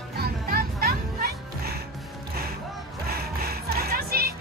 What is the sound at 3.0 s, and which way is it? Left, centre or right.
Music, right.